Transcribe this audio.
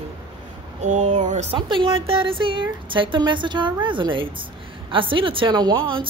Or something like that is here. Take the message how it resonates. I see the Ten of Wands.